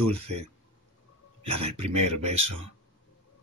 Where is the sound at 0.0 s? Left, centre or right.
Right.